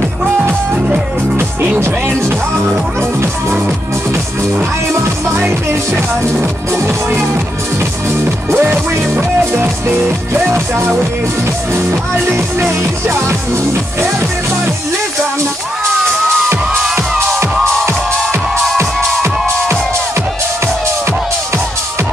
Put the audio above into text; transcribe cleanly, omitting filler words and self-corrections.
In Trench Town, I'm on my mission. Oh yeah. Where we pray that they get away. All the nation, everybody listen.